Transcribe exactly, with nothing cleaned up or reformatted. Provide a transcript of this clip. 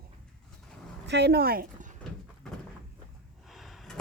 ไข่หน่อย